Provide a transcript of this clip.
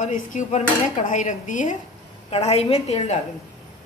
और इसके ऊपर मैंने कढ़ाई रख दी है, कढ़ाई में तेल डालूँगी।